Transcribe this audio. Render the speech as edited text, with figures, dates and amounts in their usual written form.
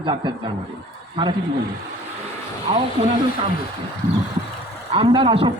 जात्यात जाणार आहे. मराठीत बोलले. अहो, कोणाचं काम होत नाही. आमदार अशोक.